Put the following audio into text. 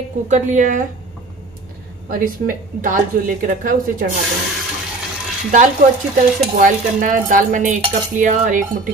Cooker लिया है और इसमें दाल जो लेके रखा है उसे चढ़ा देंगे। दाल को अच्छी तरह से बॉयल करना है। दाल मैंने 1 कप लिया और 1 मुट्ठी।